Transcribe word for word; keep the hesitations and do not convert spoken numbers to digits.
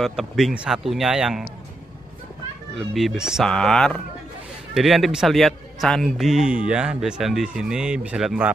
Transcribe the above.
Tebing satunya yang lebih besar. Jadi nanti bisa lihat candi ya, biasanya di sini bisa lihat Merapi.